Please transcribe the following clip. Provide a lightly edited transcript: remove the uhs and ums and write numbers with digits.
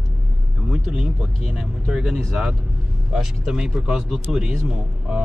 É muito limpo aqui, né? Muito organizado. Eu acho que também por causa do turismo,